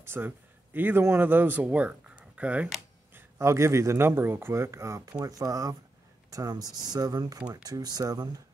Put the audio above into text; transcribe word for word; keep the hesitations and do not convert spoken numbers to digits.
So either one of those will work, okay? I'll give you the number real quick. Uh, zero point five times seven point two seven.